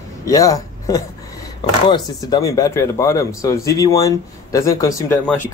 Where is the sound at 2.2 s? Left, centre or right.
Centre.